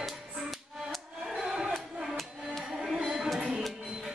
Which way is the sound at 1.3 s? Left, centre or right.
Centre.